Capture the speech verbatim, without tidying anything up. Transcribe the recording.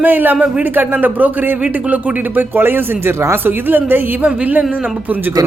இல்லாம வீடு காட்டின அந்த புரோக்கரையே வீட்டுக்குள்ள கூட்டிட்டு போய் கொலையும் செஞ்சிடறான். சோ இதுல இருந்தே இவன் வில்லன்னு நம்ம புரிஞ்சுக்கணும்.